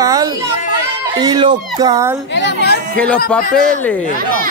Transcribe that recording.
Y local que los papeles.